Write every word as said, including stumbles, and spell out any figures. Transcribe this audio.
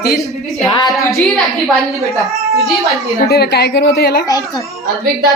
हा, तुझी राखी बांधली बेटा, तुझी बांधली. कुठे काय करू आता याला? अद्विक.